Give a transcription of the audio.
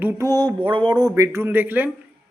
দুটো বড় বড় বেডরুম দেখলেন।